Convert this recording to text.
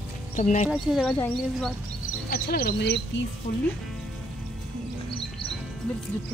तब नेक्स्ट अच्छी जगह जाएंगे इस बार। अच्छा लग रहा है मुझे, पीसफुली।